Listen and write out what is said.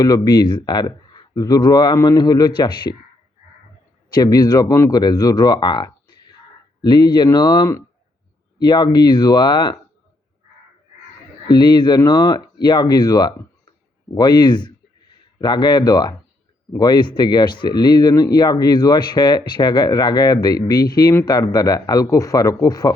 হলো বীজ, আর জুররা মানে হলো চাষি, সে বীজ রোপণ করে, জুররা। লি যেন ইয়াগিজুয়া, লি যেন ইয়াগিজুয়া, গইজ রাগায় দেওয়া, গয়েজ থেকে আসছে। লি যেন ইয়াগিজুয়া, সে রাগায় দেয়, বিহিম তার দ্বারা, আল কুফার।